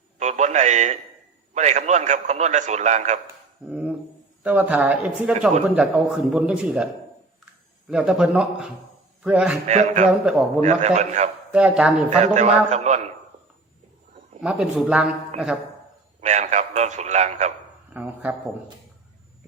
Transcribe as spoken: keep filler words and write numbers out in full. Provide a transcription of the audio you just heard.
สูตรบนไอ้ไม่ได้คำนวณครับคำนวณแต่สูตรล่างครับ อืมแต่ว่าถ้า FC ทั้งช่องเพิ่นอยากเอาขึ้นบนจังซี่ก็แล้วแต่เพิ่นเนาะเพื่อเพื่อเพื่อมันไปออกบนเนาะแต่ แล้วแต่เพิ่นครับ แต่อาจารย์นี่ฟันลงมา แต่ว่าคำนวณ มาเป็นสูตรล่างนะครับ แม่นครับนวณสูตรล่างครับ เอาครับผม